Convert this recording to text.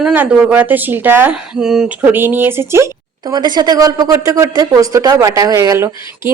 না দোরগোড়াতে শিলটা সরিয়ে নিয়ে এসেছি। তোমাদের সাথে গল্প করতে করতে পোস্তটাও বাটা হয়ে গেল।